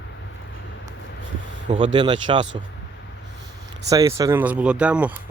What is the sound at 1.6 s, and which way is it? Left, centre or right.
Speech, centre.